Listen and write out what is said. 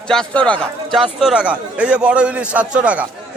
400 টাকা, 400 টাকা। এই যে বড় ইলিশ 700 টাকা।